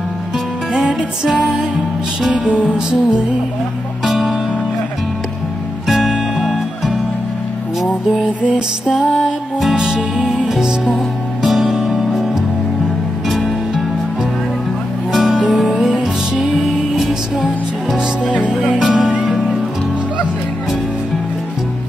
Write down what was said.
Anytime she goes away, wonder this time where she's gone. Wonder if she's going to stay.